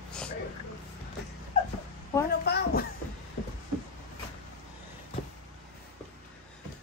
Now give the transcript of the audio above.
What? Ano ba?